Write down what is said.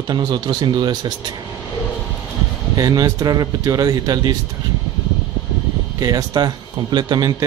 A nosotros sin duda es este. Es nuestra repetidora digital D-Star, que ya está completamente